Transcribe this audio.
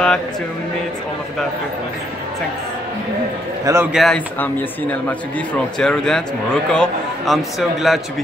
Glad to meet all of the people. Thanks. Hello guys, I'm Yassine El Matougi from Taroudant, Morocco. I'm so glad to be